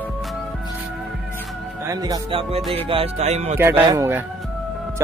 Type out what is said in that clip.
Time दिखाते हैं आपको, देखिए गाइस टाइम हो चुका है। क्या टाइम हो गया?